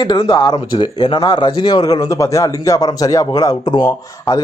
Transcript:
இருந்து ஆரம்பிச்சுது. என்னன்னா ரஜினி அவர்கள் வந்து பார்த்தீங்கன்னா லிங்கா படம் சரியாக போகல, விட்டுடுவோம்.